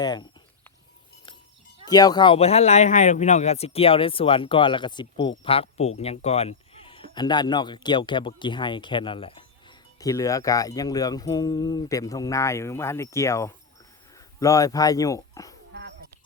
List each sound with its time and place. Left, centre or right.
0.0 s speech: centre
1.8 s speech: centre
15.7 s a sound: right